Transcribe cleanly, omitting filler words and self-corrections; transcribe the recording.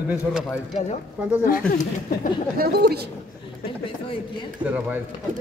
El beso a Rafael. ¿Cuándo se va? Uy. ¿El beso de quién? De Rafael.